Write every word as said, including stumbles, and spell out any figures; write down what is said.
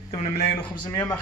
ثمانية ملايين وخمسمية مع.